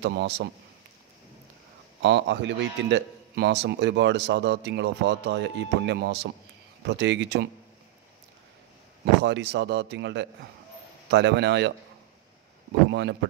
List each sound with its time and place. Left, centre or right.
0.0 s a man's voice: right
2.0 s a man's voice: right
9.2 s a man's voice: right
12.9 s a man's voice: right